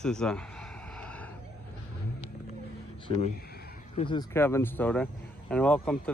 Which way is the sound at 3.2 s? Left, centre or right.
Left.